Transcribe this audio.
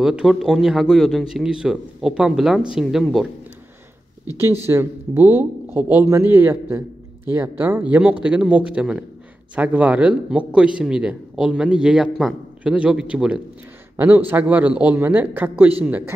Va 4 언니하고 여동생이 있어요. Opam bilan singlim bor. Ikkinchisi, bu hop olmani yeyapti. Yeyapti, yemoq degani 먹다 mana. 사과를 먹고 있습니다. Olmani yeyapman. Shunda javob 2 bo'ladi. Mana 사과를 olmani 갖고 있습니다.